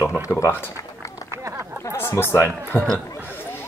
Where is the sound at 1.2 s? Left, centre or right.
Right.